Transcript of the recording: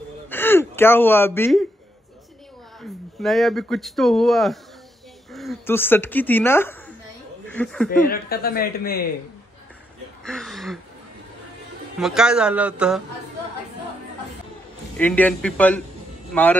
क्या हुआ अभी? नहीं, अभी कुछ तो हुआ. तू सटकी थी ना? पैर अटका था मैट में. मग काय झालं होतं? Indian people. Maharashtra.